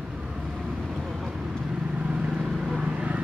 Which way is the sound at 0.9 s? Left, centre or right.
Centre.